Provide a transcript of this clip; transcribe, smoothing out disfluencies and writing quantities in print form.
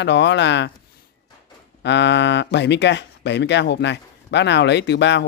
Đó là 70k, 70k hộp này. Bác nào lấy từ 3 hộp.